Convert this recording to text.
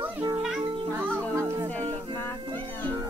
Sei in macchina.